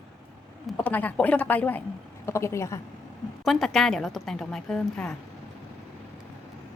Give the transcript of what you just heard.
ตบๆหน่อยค่ะโปะให้โดนทับใบด้วยตบๆเกลี่ยๆค่ะ ก้นตะกร้าเดี๋ยวเราตกแต่งดอกไม้เพิ่มค่ะ